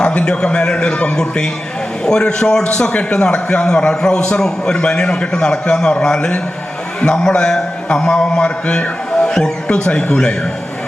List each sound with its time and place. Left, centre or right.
0.0 s a man's voice: left